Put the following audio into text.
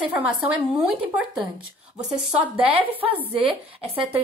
Essa informação é muito importante. Você só deve fazer essa